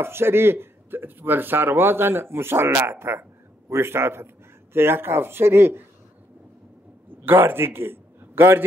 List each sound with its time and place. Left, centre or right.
0.0 s a man's voice: right
7.2 s speech: right